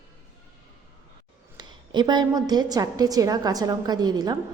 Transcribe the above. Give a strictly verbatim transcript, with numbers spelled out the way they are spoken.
এবার এর মধ্যে চারটে চেরা কাঁচা লঙ্কা দিয়ে দিলাম।